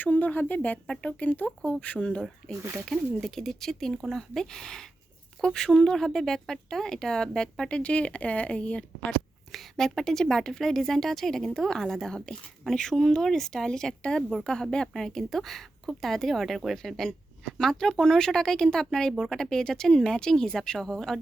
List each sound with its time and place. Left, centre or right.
0.0 s speech: left; by 7.8 s centre
7.8 s speech: left
9.5 s speech: centre